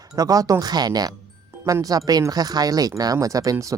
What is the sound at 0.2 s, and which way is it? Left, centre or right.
Speech, right.